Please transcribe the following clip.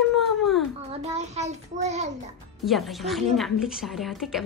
ماما؟ رايحة الفول هلا. يلا يلا خليني اعمل لك شعراتك.